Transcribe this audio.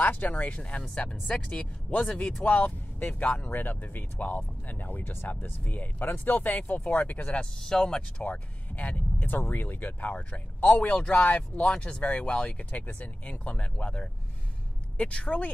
Last generation M760 was a V12. They've gotten rid of the V12 and now we just have this V8. But I'm still thankful for it because it has so much torque and it's a really good powertrain. All-wheel drive, launches very well. You could take this in inclement weather. It truly